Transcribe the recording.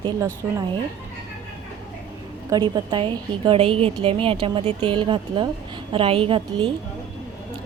ते लसूण आहे, कढीपत्ता आहे. ही कढई घेतली आहे मी, याच्यामध्ये तेल घातलं, राई घातली.